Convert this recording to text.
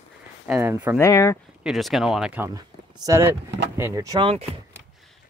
And then from there, you're just going to want to come set it in your trunk.